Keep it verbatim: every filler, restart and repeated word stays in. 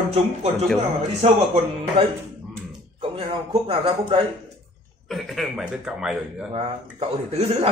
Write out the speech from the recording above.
Chúng quần chúng là đi sâu vào quần đấy. Ừ. Cậu nhận không, khúc nào ra khúc đấy. Mày biết cậu mày rồi nữa. Và cậu thì tứ giữ.